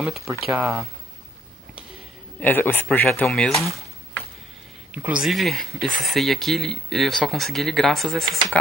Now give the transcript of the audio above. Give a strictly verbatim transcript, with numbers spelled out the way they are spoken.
Porque a esse projeto é o mesmo. Inclusive, esse C I aqui, ele, eu só consegui ele graças a essa sucata.